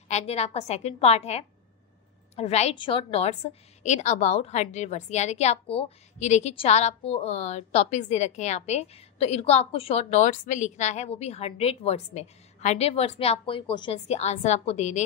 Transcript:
And then आपका second part है write short notes in about 100 words, यानी कि आपको ये देखिए चार आपको टॉपिक्स दे रखे हैं यहाँ पे, तो इनको आपको शॉर्ट नोट्स में लिखना है, वो भी 100 वर्ड्स में। 100 वर्ड्स में आपको इन क्वेश्चंस के आंसर आपको देने।